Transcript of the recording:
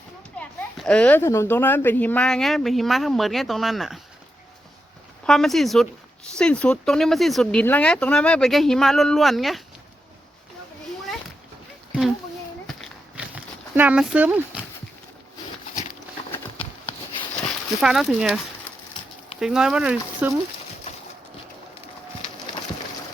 แตกเลย เออ ถนนตรงนั้นมันเป็นหิมะไง เป็นหิมะทั้งหมดไงตรงนั้นน่ะ พอมันสิ้นสุด ตรงนี้มันสิ้นสุดดินแล้วไง ตรงนั้นมันเป็นแค่หิมะล้วนๆไง หูเลย น้ำมันซึม เดี๋ยวฟ้าเราถึงไง เด็กน้อยมันซึม